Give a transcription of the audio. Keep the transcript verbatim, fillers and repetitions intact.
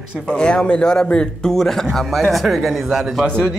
Você falou. É a melhor abertura, a mais organizada de Passei o dia.